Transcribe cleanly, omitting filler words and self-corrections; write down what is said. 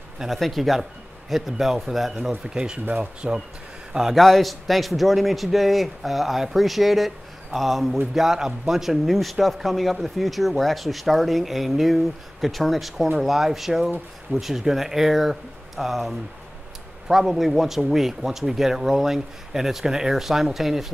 And I think you got to hit the bell for that, the notification bell. So, guys, thanks for joining me today. I appreciate it. We've got a bunch of new stuff coming up in the future. We're actually starting a new Coturnix Corner live show, which is going to air probably once a week once we get it rolling, and it's going to air simultaneously.